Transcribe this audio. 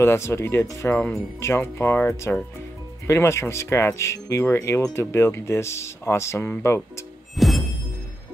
So that's what we did from junk parts, or pretty much from scratch. We were able to build this awesome boat.